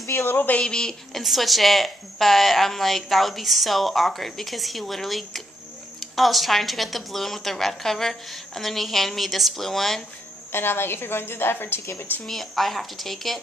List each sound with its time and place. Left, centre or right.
0.0 s speech: left
0.3 s a woman's voice: left
0.6 s speech: centre
1.2 s a woman's voice: centre
10.5 s a woman's voice: left
12.3 s a woman's voice: centre